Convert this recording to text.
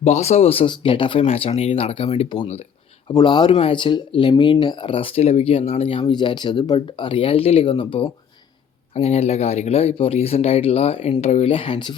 ബാസ versus Getafe മാച്ചാണ് ഇനി നടക്കാൻ വേണ്ടി പോകുന്നത്. അപ്പോൾ ആ ഒരു മാച്ചിൽ ലമീന് റെസ്റ്റ് ലഭിക്കും എന്നാണ് ഞാൻ വിചാരിച്ചത്. ബട്ട് റിയാലിറ്റിയിലേക്ക് വന്നപ്പോൾ അങ്ങനെയല്ല കാര്യങ്ങൾ. ഇപ്പോൾ റീസെന്റ് ആയിട്ടുള്ള ഇന്റർവ്യൂവിൽ ഹാൻസി